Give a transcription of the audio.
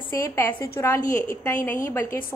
से पैसे चुरा लिए। इतना ही नहीं बल्कि।